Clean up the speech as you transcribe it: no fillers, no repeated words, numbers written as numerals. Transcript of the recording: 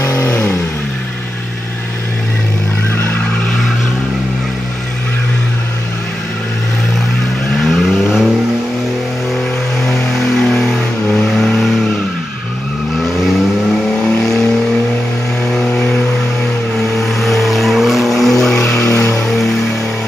(no speech)